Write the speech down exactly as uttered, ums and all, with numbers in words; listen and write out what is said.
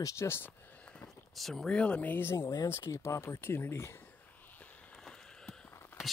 There's just some real amazing landscape opportunity.